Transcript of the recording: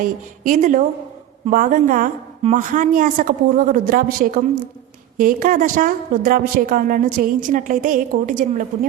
ఇందులో భాగంగా మహాన్యాసక పూర్వక రుద్రాభిషేకం, ఏకాదశ రుద్రాభిషేకాలను చేయించినట్లయితే కోటి జన్మల పుణ్యం.